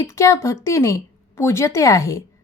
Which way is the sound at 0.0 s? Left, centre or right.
Centre.